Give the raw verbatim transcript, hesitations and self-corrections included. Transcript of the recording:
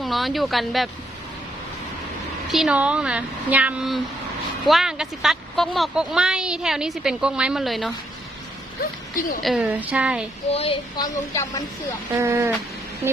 เนาะอยู่กันแบบ พี่น้องนะยำว่างก็สิตัดกกหมอกกกไม้แถวนี้สิเป็นกกไม้หมดเลยเนาะ จริงเหรอ เออใช่ โอ้ยความทรงจำมันเสื่อม เออ